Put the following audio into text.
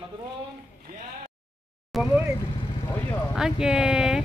Oke.